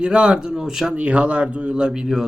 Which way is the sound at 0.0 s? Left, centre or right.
Centre.